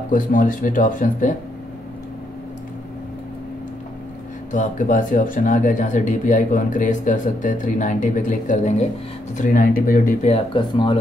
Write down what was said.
आपको small switch option पे, तो आपके पास ये ऑप्शन आ गया जहाँ से DPI को इंक्रीज कर सकते हैं। 390 पे क्लिक कर देंगे तो 390 पे जो DPI आपका स्मॉल।